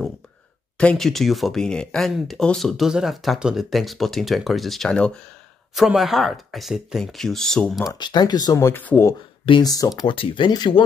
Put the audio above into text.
Thank you to you for being here. And also those that have tapped on the thanks button to encourage this channel, from my heart, I say thank you so much. Thank you so much for being supportive. And if you want